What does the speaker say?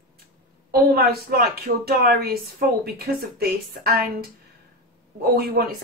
Almost like your diary is full because of this and all you want is